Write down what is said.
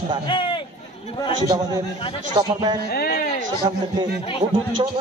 মুর্শিদাবাদের stopper back, সেখান থেকে।